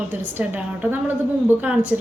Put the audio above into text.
ഒരു സ്റ്റഡാണ് കേട്ടോ. നമ്മളിത് മുമ്പ് കാണിച്ചിട്ടുള്ള.